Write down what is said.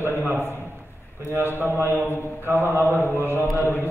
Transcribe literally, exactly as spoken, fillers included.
Animacji, ponieważ tam mają kawa nawet włożone.